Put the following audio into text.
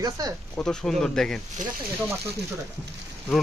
ঠিক আছে, কত সুন্দর দেখেন। ঠিক আছে, এটাও মাত্র 300 টাকা।